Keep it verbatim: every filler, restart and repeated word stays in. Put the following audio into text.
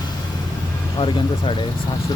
Organza साड्या आहे सहाशे.